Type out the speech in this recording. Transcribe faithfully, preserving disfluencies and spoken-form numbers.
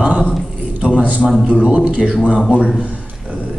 Part et Thomas Mann de l'autre, qui a joué un rôle euh,